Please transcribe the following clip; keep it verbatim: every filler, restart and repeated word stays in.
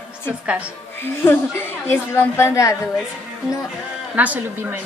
Что скажешь? Если вам понравилось. Но Наша любимая.